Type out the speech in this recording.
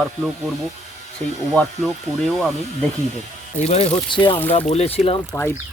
Overflow করব, সেই overflow করেও আমি দেখিয়ে দেবো। এইবারে হচ্ছে আমরা বলেছিলাম পাইপ।